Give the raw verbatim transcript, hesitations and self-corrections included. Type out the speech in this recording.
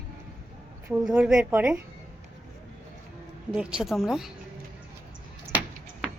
ফুল ধরবে এরপরে, দেখছো তোমরা।